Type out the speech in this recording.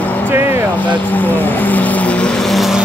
Damn, that's close.